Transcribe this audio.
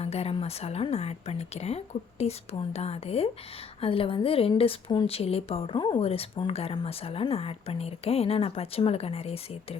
கரம் மசாலா நான் ஆட் பண்ணிக்கிறேன். குட்டி ஸ்பூன் தான் அது. அதில் வந்து 2 ஸ்பூன் சில்லி பவுடரும் 1 ஸ்பூன் கரம் மசாலா நான் ஆட் பண்ணியிருக்கேன். ஏன்னா நான் பச்சை மிளகாய் நிறைய சேர்த்துருக்கேன்.